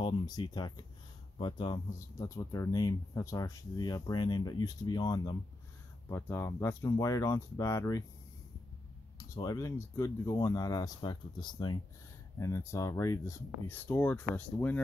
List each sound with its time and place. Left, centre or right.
0.0 s speech: centre
9.3 s speech: centre